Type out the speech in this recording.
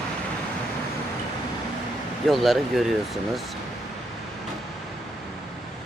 Yolları görüyorsunuz.